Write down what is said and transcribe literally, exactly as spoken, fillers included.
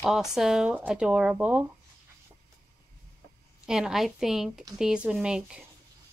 Also adorable. And I think these would make